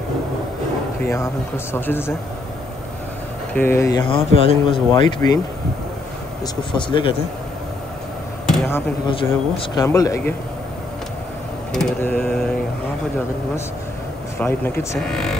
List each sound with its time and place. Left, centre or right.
1.0 s speech: centre
3.5 s speech: centre
6.4 s speech: centre
8.5 s speech: centre
9.1 s speech: centre
11.7 s a sound: centre
14.4 s speech: centre